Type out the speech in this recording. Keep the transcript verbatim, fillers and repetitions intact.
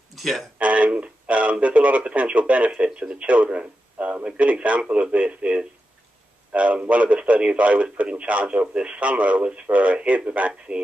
Yeah. And um, there's a lot of potential benefit to the children. Um, a good example of this is um, one of the studies I was put in charge of this summer was for a Hib vaccine.